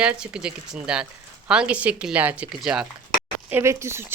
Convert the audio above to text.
Neler çıkacak içinden? Hangi şekiller çıkacak? Evet Yusuf.